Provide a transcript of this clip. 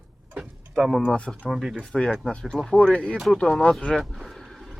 Там у нас автомобілі стоять на світлофорі, і тут у нас вже.